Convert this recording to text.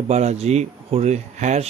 பாலாஜி ஒரு ஹேர்.